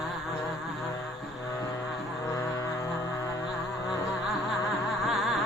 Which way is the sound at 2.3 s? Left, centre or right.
Left.